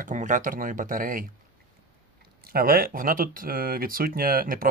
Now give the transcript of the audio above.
Акумуляторної батареї. Але вона тут відсутня не просто.